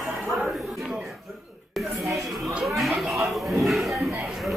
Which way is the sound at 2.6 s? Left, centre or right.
Centre.